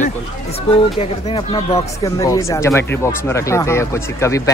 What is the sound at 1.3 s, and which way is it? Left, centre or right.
Speech, centre.